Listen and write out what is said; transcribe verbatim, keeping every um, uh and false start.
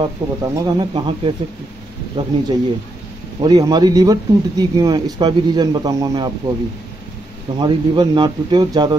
आपको बताऊंगा कि हमें कहाँ कैसे रखनी चाहिए और ये हमारी लीवर टूटती क्यों है, इसका भी रीज़न बताऊंगा मैं आपको अभी। तो हमारी लीवर ना टूटे और ज़्यादा।